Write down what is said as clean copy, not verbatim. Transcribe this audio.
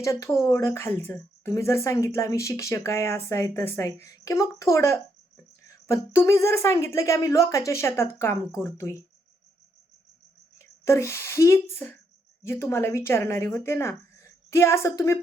त्याच्यात थोडं खालचं. तुम्ही जर सांगितलं आम्ही शिक्षक आहे, असं आहे, तसं आहे, की मग थोडं. पण तुम्ही जर सांगितलं की आम्ही लोकाच्या शेतात काम करतोय, तर हीच जी तुम्हाला विचारणारे होते ना, ती असं तुम्ही.